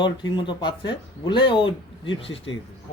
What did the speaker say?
জল ঠিক মতো পাচ্ছে বলে ও জীব সৃষ্টি হয়েছে।